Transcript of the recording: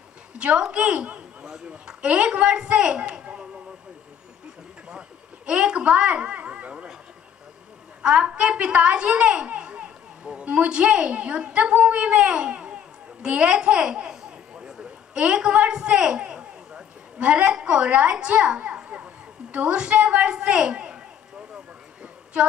जो कि एक वर्ष से एक बार आपके पिताजी ने मुझे युद्ध भूमि में दिए थे। एक वर्ष से भरत को राज्य, दूसरे वर्ष से।